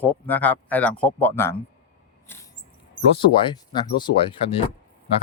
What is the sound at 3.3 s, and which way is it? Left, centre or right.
Speech, centre.